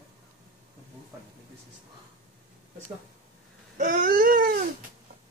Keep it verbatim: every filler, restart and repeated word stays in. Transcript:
佢唔好瞓，你 this is. Let's go.